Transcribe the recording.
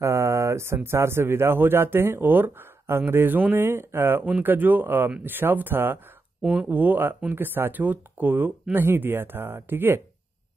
संसार से विदा हो जाते हैं और अंग्रेज़ों ने उनका जो शव था वो उनके साथियों को नहीं दिया था, ठीक है।